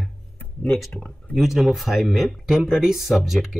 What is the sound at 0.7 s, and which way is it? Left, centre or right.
Speech, centre.